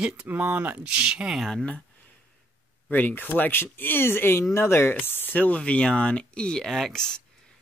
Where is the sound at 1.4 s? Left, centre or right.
Centre.